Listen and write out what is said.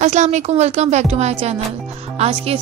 अस्सलाम वालेकुम, welcome back to my channel. आज के इस